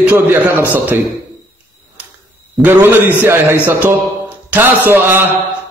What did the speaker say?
Etoobiya ka qabsatay, garoomadiisii ay haysato, taasoo ah.